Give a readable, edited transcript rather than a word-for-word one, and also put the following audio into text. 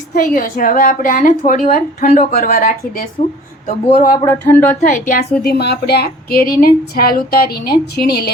થઈ ગયો છે. હવે આપણે આને થોડી વાર ઠંડો કરવા રાખી દેશું. તો બોરો આપણો ઠંડો થાય ત્યાં સુધીમાં આપણે આ કેરીને છાલ ઉતારીને છીણી લે.